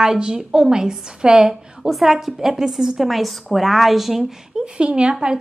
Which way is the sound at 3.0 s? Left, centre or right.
Centre.